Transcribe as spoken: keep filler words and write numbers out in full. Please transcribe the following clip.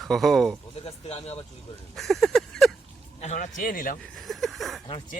ও। ওদের কাছ থেকে আমি আবার চুরি করে নিলাম। এখন চেয়ে নিলাম, এখন চেয়ে।